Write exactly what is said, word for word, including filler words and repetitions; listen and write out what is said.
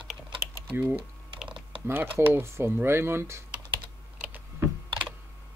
New Macro vom Raymond.